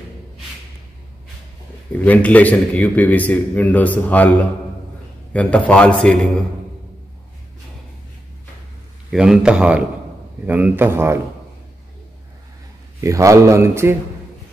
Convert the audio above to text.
వెంటిలేషన్కి UPVC Windows హాల్లో. ఇదంతా fall ceiling. ఇదంతా హాలు, ఇదంతా హాలు. ఈ హాల్లో నుంచి.